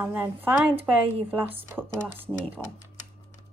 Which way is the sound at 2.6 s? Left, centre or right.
Centre.